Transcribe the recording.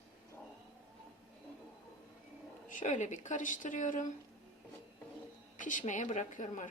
Şöyle bir karıştırıyorum. Pişmeye bırakıyorum.